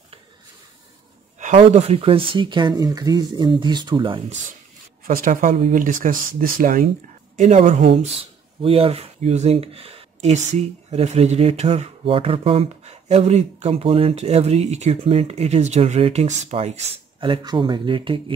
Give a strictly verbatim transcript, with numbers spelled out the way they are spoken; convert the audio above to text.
How the frequency can increase in these two lines. First of all, we will discuss this line. In our homes, we are using A C, refrigerator, water pump, every component, every equipment, it is generating spikes, electromagnetic.